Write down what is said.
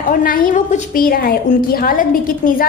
और ना ही वो कुछ पी रहा है। उनकी हालत भी कितनी ज्यादा।